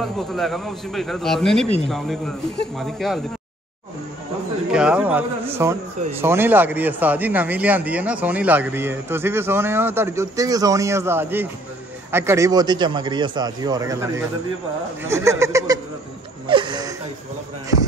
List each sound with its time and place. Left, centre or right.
0.0 s a man's voice: centre
4.6 s a man's voice: centre
16.4 s a sound: centre